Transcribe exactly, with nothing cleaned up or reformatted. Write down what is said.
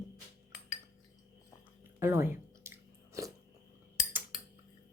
อร่อย